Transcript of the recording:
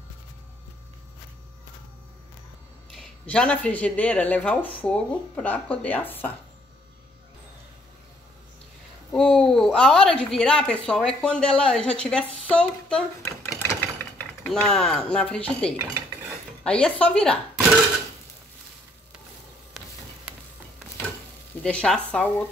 Já na frigideira, levar o fogo pra poder assar. A hora de virar, pessoal, é quando ela já estiver solta na frigideira. Aí é só virar. E deixar assar o outro.